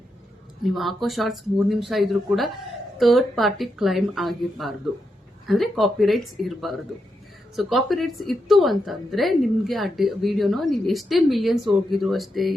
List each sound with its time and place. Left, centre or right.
0.6 s a woman's voice: centre